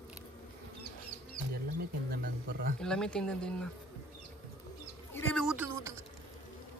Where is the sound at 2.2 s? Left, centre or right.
Right.